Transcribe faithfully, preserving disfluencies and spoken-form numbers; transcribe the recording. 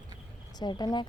ചേട്ടനെ.